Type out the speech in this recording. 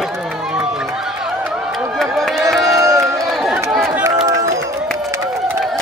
Good job, buddy!